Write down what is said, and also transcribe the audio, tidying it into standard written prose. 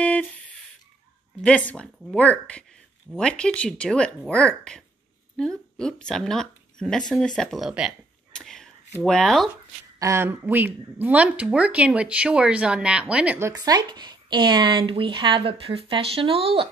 This one, work. What could you do at work? Oops, I'm messing this up a little bit. Well, we lumped work in with chores on that one, it looks like. And we have a professional.